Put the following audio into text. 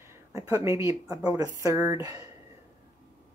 I put maybe about a third.